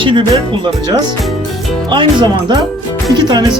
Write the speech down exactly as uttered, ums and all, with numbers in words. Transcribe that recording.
Yeşil biber kullanacağız. Aynı zamanda iki tane.